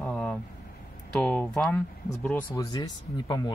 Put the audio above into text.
то вам сброс вот здесь не поможет.